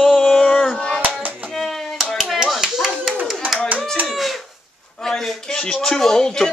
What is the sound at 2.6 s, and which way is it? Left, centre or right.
Clapping, centre.